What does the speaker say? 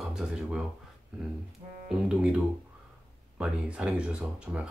감사드리고요. 옹동이도 많이 사랑해주셔서 정말.